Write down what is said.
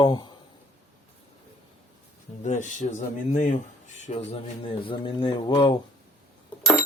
Де ще замінив? Що замінив? Замінив вал.